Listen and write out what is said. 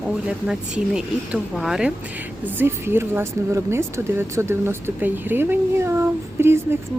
Огляд на ціни і товари. Зефір, власне виробництво, 995 гривень в різних.